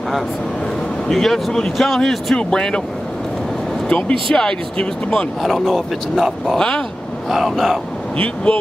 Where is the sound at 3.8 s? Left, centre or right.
Left.